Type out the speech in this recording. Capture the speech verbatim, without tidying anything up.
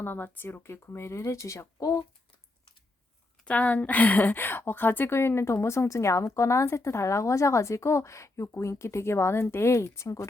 원어치 이렇게 구매를 해주셨고, 짠! 어, 가지고 있는 도무송 중에 아무거나 한 세트 달라고 하셔가지고 요거 인기 되게 많은데 이 친구를.